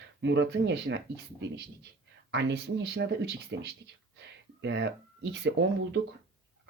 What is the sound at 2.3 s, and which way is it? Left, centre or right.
Speech, right.